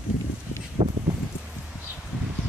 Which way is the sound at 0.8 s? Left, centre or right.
Right.